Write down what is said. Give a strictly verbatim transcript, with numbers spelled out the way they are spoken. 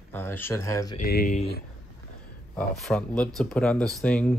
Uh, I should have a uh, front lip to put on this thing.